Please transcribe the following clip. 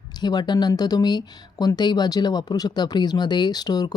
हे वाटण नंतर तुम्ही कोणत्याही भाजीला वापरू शकता, फ्रीजमध्ये स्टोअर.